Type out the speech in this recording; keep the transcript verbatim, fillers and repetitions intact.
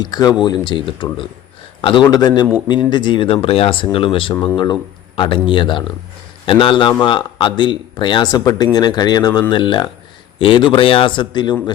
പോലും ചെയ്തിട്ടുണ്ട്. അതുകൊണ്ട് തന്നെ മുഅ്മിനിന്റെ ജീവിതം പ്രയാസങ്ങളും വിഷമങ്ങളും അടങ്ങിയതാണ്. എന്നാൽ നാം അതിൽ പ്രയാസപ്പെട്ടിങ്ങനെ കഴിയണമെന്നല്ല, ഏതു പ്രയാസത്തിലും.